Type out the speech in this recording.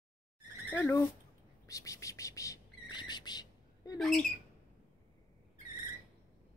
Hello. Psh, psh, psh, psh, psh, psh, psh. Hello.